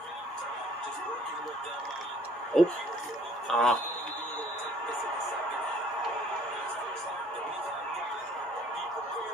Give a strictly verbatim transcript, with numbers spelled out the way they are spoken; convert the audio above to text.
Oh. Ah.